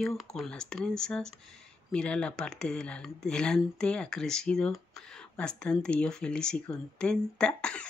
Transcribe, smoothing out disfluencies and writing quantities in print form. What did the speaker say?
Con las trenzas. Mira la parte de delante, ha crecido bastante, yo feliz y contenta.